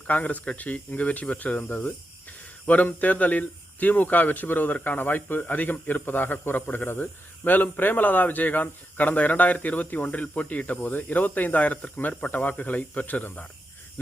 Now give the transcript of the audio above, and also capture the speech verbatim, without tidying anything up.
காங்கிரஸ் கட்சி இங்கு வெற்றி பெற்றிருந்தது. வரும் தேர்தலில் திமுக வெற்றி பெறுவதற்கான வாய்ப்பு அதிகம் இருப்பதாக கூறப்படுகிறது. மேலும் பிரேமலதா விஜயகாந்த் கடந்த இரண்டாயிரத்தி இருபத்தி ஒன்றில் போட்டியிட்ட போது இருபத்தைந்தாயிரத்திற்கும் மேற்பட்ட வாக்குகளை பெற்றிருந்தார்.